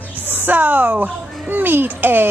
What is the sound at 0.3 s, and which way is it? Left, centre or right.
A woman's voice, right.